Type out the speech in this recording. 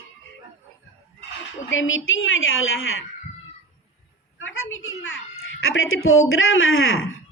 ઉદે મીટિંગમાં જાવલા હા. કઠા મીટિંગમાં? આપણે તે પ્રોગ્રામ હા.